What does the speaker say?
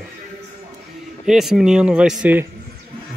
Esse menino vai ser